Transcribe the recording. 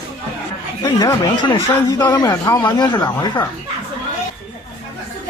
跟以前在北京吃那山西刀削面汤完全是两回事儿。